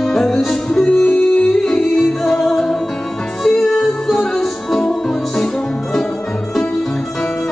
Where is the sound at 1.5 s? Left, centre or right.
Centre.